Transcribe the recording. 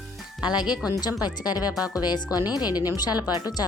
అలాగే కొంచెం పచ్చి కరివేపాకు వేసుకొని 2 నిమిషాల పాటు.